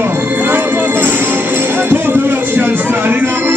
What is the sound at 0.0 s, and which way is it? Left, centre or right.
Music, right.